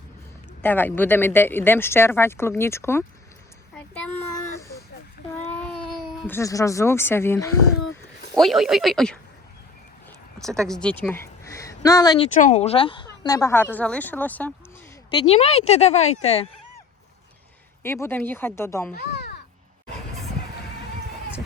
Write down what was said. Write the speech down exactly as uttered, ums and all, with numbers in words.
Давай, будемо йдемо ще рвати клубничку. Вже ж розувся він. Ой-ой-ой-ой-ой. Оце так з дітьми. Ну, але нічого, вже небагато залишилося. Піднімайте, давайте. І будемо їхати додому. Це